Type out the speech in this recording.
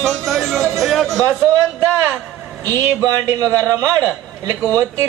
ಬಸವಂತ ಈ ಬಾಂಡಿ ಮಗರ ಮಾಡ ಇಲ್ಲಿಕ್ಕೆ ಒತ್ತಿ.